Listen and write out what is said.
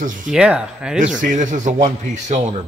Yeah, that is. See, this is a one-piece cylinder.